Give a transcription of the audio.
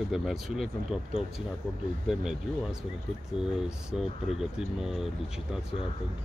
Demersurile pentru a putea obține acordul de mediu, astfel încât să pregătim licitația pentru